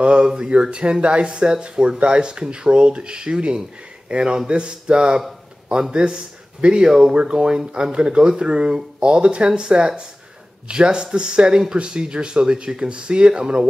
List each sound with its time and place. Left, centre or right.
0.0 s a sound: right
0.5 s a man's voice: right
6.9 s speech: centre